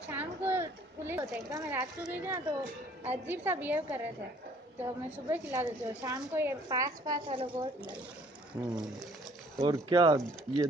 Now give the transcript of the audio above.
शाम को खुले होते हैं, मैं रात को गई थी ना तो अजीब सा बिहेव कर रहे थे, तो मैं सुबह खिला देती हूँ, शाम को ये पास पास वालों को खिला देती हूँ। और क्या ये?